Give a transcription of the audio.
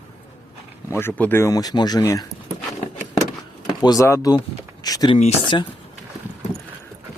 Може, подивимось, може, ні. Позаду 4 місця.